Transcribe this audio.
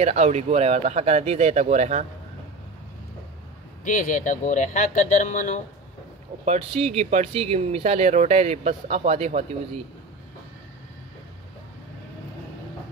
اوړي، ګوری ورته ښه که نه، دې ځای ته ګوری. ها، دې ځای ته ګوری ښه قدرمنو. پړسیږي پړسیږي، مثال یې روټۍ دی، بس اخوا دې خوا ترې وځي.